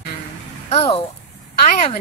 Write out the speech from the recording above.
Oh, I have a